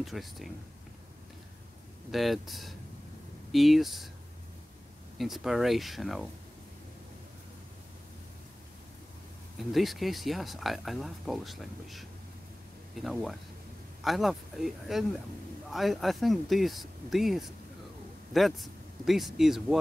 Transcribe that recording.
Interesting, that is inspirational. In this case, yes, I love Polish language. You know what? I love, and I think this is what.